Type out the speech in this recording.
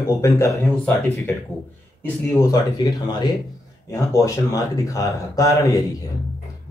Open कर रहे हैं उस सर्टिफिकेट को, इसलिए वो सर्टिफिकेट हमारे यहाँ क्वेश्चन मार्क दिखा रहा, कारण यही है।